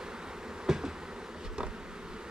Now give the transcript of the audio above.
(no speech)